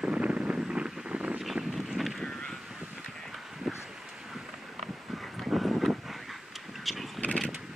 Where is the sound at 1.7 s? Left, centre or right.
Centre.